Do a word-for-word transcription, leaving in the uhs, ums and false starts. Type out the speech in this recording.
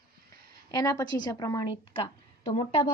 એના પછી છે પ્રમાણિત કાપ. તો મોટા.